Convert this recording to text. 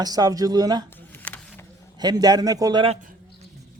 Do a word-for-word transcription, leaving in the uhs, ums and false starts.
Başsavcılığına hem dernek olarak.